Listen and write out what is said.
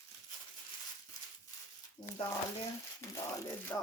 Далі, далі, далі.